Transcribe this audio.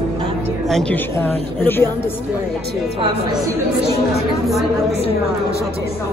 Thank you, Sharon. It'll be on display too throughout the whole.